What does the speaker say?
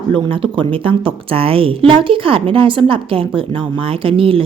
ลงนะทุกคนไม่ต้องตกใจ แล้วที่ขาดไม่ได้สำหรับแกงเปิดหน่อไม้ก็นี่เลย